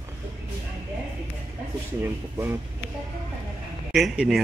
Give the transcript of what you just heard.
Kursinya empuk banget. Oke, ini.